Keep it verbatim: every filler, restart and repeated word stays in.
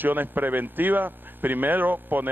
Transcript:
Preventivas, primero poner